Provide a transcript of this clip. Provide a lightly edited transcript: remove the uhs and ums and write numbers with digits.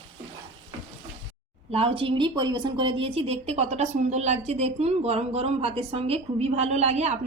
লাউ চিংড়ি পরিবেশন করে দিয়েছি। দেখতে কতটা সুন্দর লাগছে দেখুন। গরম গরম ভাতের সঙ্গে খুবই ভালো লাগে।